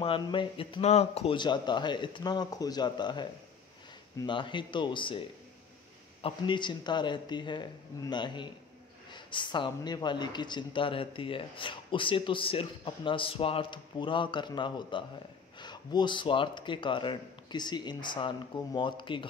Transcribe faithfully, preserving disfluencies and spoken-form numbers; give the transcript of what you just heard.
में इतना खो जाता है, इतना खो जाता है, ना ही तो उसे अपनी चिंता रहती है, ना ही सामने वाले की चिंता रहती है। उसे तो सिर्फ अपना स्वार्थ पूरा करना होता है। वो स्वार्थ के कारण किसी इंसान को मौत के।